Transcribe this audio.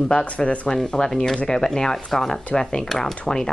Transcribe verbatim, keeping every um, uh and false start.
Bucks for this one eleven years ago, but now it's gone up to, I think, around twenty dollars.